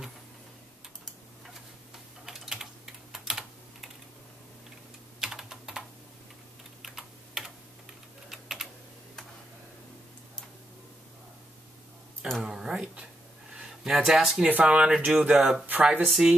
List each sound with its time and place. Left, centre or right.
2.2 s typing: centre
5.2 s typing: centre
12.4 s speech: centre
14.5 s speech: centre
15.6 s speech: right
16.1 s speech: centre